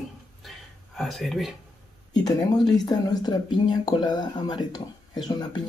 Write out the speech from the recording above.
A servir. Y tenemos lista nuestra piña colada amaretto. Es una piña.